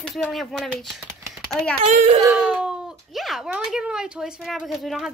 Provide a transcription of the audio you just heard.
Since we only have one of each. Oh yeah. So yeah, we're only giving away toys for now because we don't have